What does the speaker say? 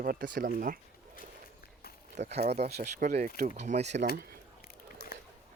পারতেছিলাম না। তো খাওয়া দাওয়া শেষ করে একটু ঘুমাইছিলাম।